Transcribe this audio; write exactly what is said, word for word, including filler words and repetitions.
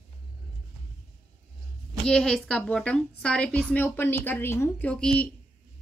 ये है इसका बॉटम। सारे पीस मैं ओपन नहीं कर रही हूँ क्योंकि।